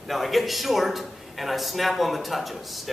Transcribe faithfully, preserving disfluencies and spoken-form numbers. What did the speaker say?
Now I get short and I snap on the touches.